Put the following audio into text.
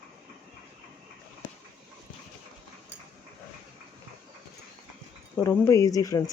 ரொம்ப easy friends.